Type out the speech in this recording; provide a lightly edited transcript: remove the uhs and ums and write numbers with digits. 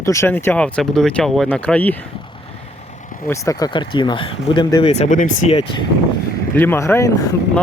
Тут ще не тягав, це буду витягувати на краї. Ось така картина. Будемо дивитися, будемо сіяти лімагрейн.